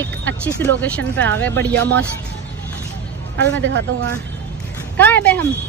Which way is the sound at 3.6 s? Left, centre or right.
Right.